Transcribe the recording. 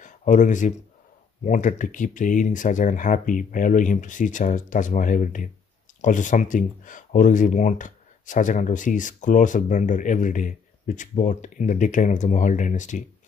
Aurangzeb wanted to keep the ailing Shah Jahan happy by allowing him to see Taj Mahal every day. Also something Aurangzeb wanted Shah Jahan to see his colossal blunder every day, which brought in the decline of the Mughal dynasty.